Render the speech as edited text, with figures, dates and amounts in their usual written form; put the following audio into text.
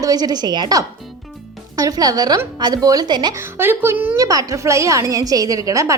അത് വെച്ചിട്ട് ചെയ്യാം കേട്ടോ. ഒരു ഫ്ലവറും അതുപോലെ തന്നെ ഒരു കുഞ്ഞു ബട്ടർഫ്ലൈ ആണ് ഞാൻ ചെയ്തെടുക്കണത്.